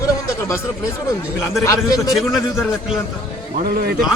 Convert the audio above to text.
ఉంది అక్కడ బస్సులో ప్లేస్ కూడా ఉంది. వీళ్ళందరూ ఇక్కడ తిరుగుతారు, చెగుండా తిరుగుతారు కదా పిల్లలంతా. మోడల్ అయితే.